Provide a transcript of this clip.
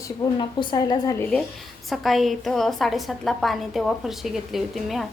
पूर्ण पुसायला झालेली आहे. सकाळी इथं 7:30ला पाणी तेव्हा फरशी घेतली होती मी.